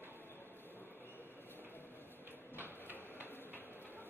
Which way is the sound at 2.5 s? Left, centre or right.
Right.